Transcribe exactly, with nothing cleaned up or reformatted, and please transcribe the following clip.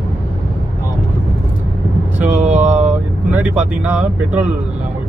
ஆமாம். ஸோ இதுக்கு முன்னாடி பார்த்தீங்கன்னா பெட்ரோல் உங்களுக்கு.